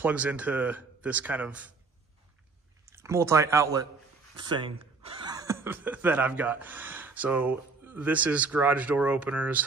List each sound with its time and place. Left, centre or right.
0.0 s speech: centre
2.8 s speech: centre